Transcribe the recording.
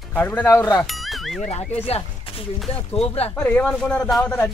కడుపుడే తాగుర్రా. ఏ రాకేష్ నువ్వు ఎంత తోపురా. మరి ఏమనుకున్నారు దావత్?